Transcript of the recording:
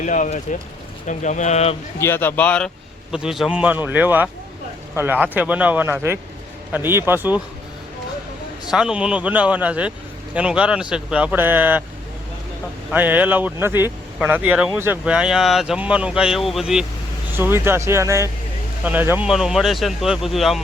આવે છે, કેમ કે અમે ગયા હતા બહાર બધું જમવાનું લેવા, એટલે હાથે બનાવવાના છે અને એ પાછું સાનું મોનું બનાવવાના છે. એનું કારણ છે કે ભાઈ આપણે અહીંયા એલાઉડ નથી, પણ અત્યારે શું છે કે ભાઈ અહીંયા જમવાનું કાંઈ એવું બધી સુવિધા છે નહીં અને જમવાનું મળે છે ને તોય બધું આમ.